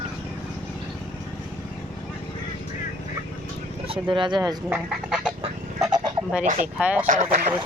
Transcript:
শুধু রাজা হাঁসগুলো বাড়িতে খায়, সারাদিন বাড়িতে।